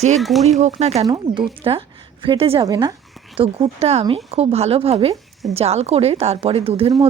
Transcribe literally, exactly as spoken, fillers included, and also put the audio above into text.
যে গুড়ই হোক না কেন দুধটা ফেটে যাবে না। তো গুড়টা আমি খুব ভালোভাবে জাল করে তারপরে দুধের মধ্যে।